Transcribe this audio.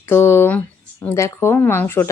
তো দেখো মাংসটা।